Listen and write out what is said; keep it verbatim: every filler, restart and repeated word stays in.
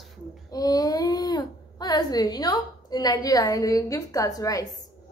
Food. Eh, honestly, you know, in Nigeria, they give cats rice.